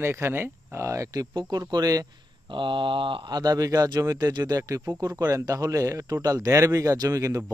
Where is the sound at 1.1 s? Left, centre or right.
Right.